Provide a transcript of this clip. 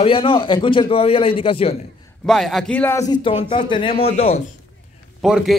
Todavía no, escuchen todavía las indicaciones. Vaya, aquí las asistontas tenemos dos. Porque